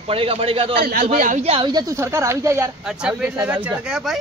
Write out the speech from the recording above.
पड़ेगा पड़ेगा तो। અરે લાલભાઈ, આવી જા, આવી જા, તું સરકાર આવી જા યાર. अच्छा पेड़ लगा, चढ़ गया भाई।